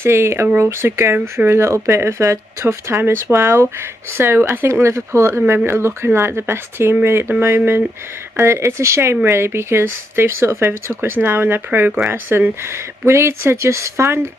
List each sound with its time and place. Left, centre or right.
0.0 s speech: right